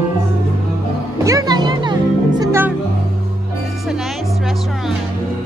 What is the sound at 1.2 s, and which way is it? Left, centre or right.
Music, centre.